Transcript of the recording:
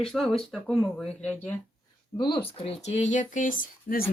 Прийшла ось в такому вигляді. Було вскриття якесь, не знаю.